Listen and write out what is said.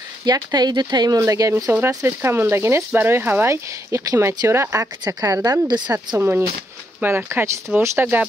Яктаи, дутаи мондагӣ, мисол, расцветка мондагӣ нест. Барои ҳавай и қиматиёра акция кардан, 200 сомонӣ. Мана, качествошда гап.